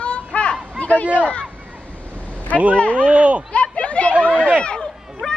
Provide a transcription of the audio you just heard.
가! 네가 이겨. 갈 거야. 오. 야, 패스! 오케이.